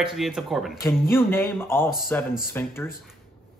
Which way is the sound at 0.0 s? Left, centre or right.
Centre.